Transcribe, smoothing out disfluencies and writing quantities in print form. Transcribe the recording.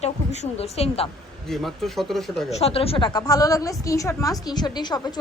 এটাও খুবই সুন্দর, সেম দাম। জি, মাত্র 1700 টাকা। 1700 টাকা। ভালো লাগলে স্ক্রিনশট দিয়ে শপে।